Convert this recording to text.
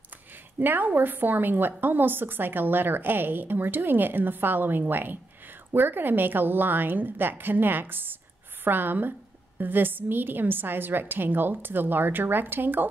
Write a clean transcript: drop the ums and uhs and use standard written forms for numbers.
Now we're forming what almost looks like a letter A, and we're doing it in the following way. We're going to make a line that connects from this medium-sized rectangle to the larger rectangle.